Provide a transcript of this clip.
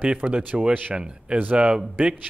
For the tuition is a big